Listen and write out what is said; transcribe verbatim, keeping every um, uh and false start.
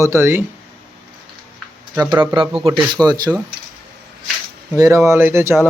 అవుతుంది. రప్ రప్ రప్ కొట్టేసుకోవచ్చు. వేరే వాళ్ళైతే చాలా.